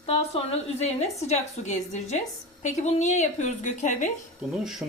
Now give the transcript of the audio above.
Daha sonra üzerine sıcak su gezdireceğiz. Peki bunu niye yapıyoruz Gökay Bey? Bunu.